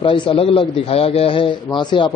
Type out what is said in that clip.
Price अलग अलग दिखाया गया है, वहाँ से आप।